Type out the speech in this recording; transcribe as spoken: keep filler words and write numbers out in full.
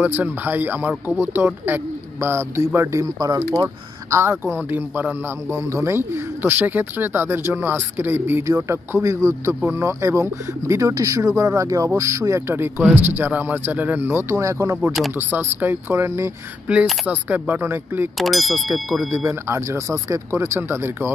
বলেছেন, ভাই আমার কবুতর এক বা দুইবার ডিম পাড়ার পর আর কোনো ডিম পাড়ার নামগন্ধ নেই। তো সেক্ষেত্রে তাদের জন্য আজকের এই ভিডিওটা খুবই গুরুত্বপূর্ণ। এবং ভিডিওটি শুরু করার আগে অবশ্যই একটা রিকোয়েস্ট, যারা আমার চ্যানেলে নতুন এখনও পর্যন্ত সাবস্ক্রাইব করেননি, প্লিজ সাবস্ক্রাইব বাটনে ক্লিক করে সাবস্ক্রাইব করে দিবেন। আর যারা সাবস্ক্রাইব করেছেন তাদেরকে